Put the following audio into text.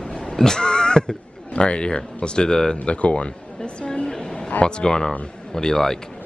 All right, here, let's do the cool one. This one. What's going on? What do you like?